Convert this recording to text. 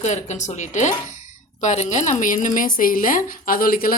இருக்குன்னு சொல்லிட்டு பாருங்கள். நம்ம இன்னுமே செய்யலை. அதோலிக்கெல்லாம்.